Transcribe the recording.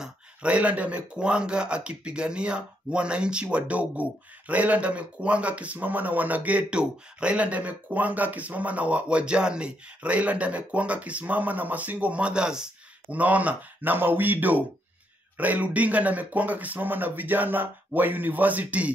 Raila ndiye amekuanga akipigania wananchi wadogo. Raila ndiye amekuanga akisimama na wanageto. Raila ndiye amekuanga akisimama na wajane. Raila ndiye amekuanga akisimama na masingle mothers, unaona, na mawido. Raila Odinga ndiye amekuanga akisimama na vijana wa university.